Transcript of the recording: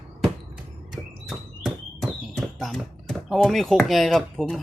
ตำ เฮาบ่มีครกใหญ่ครับ ผม